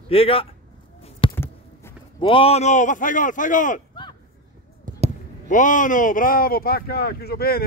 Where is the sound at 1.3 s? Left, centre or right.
Centre.